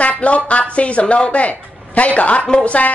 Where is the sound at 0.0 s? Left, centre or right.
Left.